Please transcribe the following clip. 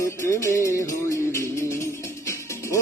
প্রেমে হই ঋণী।